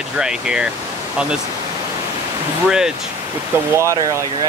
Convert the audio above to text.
Right here on this bridge with the water like right.